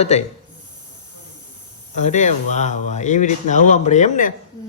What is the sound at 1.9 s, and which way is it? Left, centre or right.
Speech, left.